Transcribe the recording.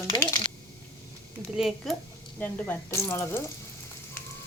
ഇതിലേക്ക് 2 വറ്റൽമുളക്.